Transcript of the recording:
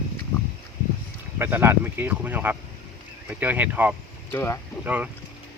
ไปตลาดเมื่อกี้คุณผู้ชมครับ ไปเจอเห็ดหอบ เจอเหรอ เจอ